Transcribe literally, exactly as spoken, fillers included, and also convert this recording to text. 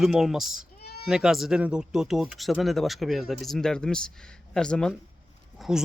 Olmaz. Ne Gazze'de ne Doğu, Doğu, Doğu Türkistan'da ne de başka bir yerde. Bizim derdimiz her zaman huzur.